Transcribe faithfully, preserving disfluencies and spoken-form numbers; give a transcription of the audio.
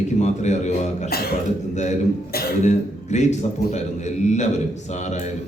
എനിക്ക് മാത്രമേ അറിയൂ ആ കഷ്ടപ്പാട്. എന്തായാലും അതിന് ഗ്രേറ്റ് സപ്പോർട്ടായിരുന്നു എല്ലാവരും, സാറായാലും.